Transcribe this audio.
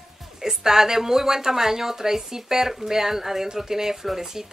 Está de muy buen tamaño, trae zipper, vean, adentro tiene florecitas.